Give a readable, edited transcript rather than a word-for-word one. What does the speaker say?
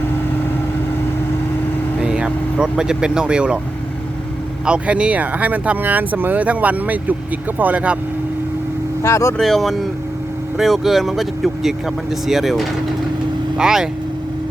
นี่ครับ รถไม่จำเป็นต้องเร็วหรอก เอาแค่นี้อ่ะให้มันทำงานเสมอทั้งวันไม่จุกจิกก็พอแล้วครับ ถ้ารถเร็วมันเร็วเกินมันก็จะจุกจิกครับ มันจะเสียเร็ว ไป